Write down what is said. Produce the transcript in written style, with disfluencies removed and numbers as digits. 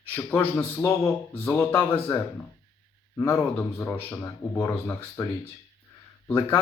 Що кожне слово золотаве зерно, народом зрошене у борознах століть. Плекати.